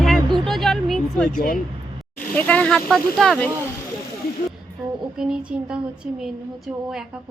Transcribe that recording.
হ্যাঁ, দুটো জল মিক্স হচ্ছে। এখানে হাত পা ধুতে হবে। তো ওকে নিয়ে চিন্তা হচ্ছে, মেন হচ্ছে ও একা।